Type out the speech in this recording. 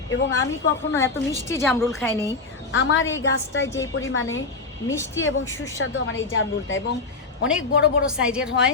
এবং আমি কখনো এত মিষ্টি জামরুল খাইনি। আমার এই গাছটায় যে পরিমাণে মিষ্টি এবং সুস্বাদু আমার এই জামরুলটা, এবং অনেক বড় বড় সাইজের হয়।